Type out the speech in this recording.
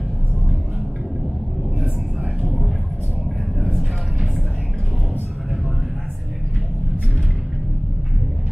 Lassen Seite hochgezogen werden. Da ist gar nichts, da hängt groß an der Bahn, da ist Elektro hochgezogen.